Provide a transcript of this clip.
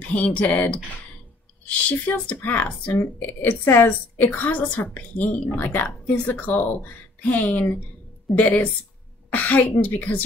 Painted. She feels depressed, and it says it causes her pain, like that physical pain that is heightened because